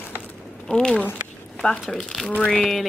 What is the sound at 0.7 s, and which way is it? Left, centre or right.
Speech, centre.